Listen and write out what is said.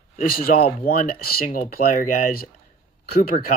This is all one single player, guys. Cooper Kupp.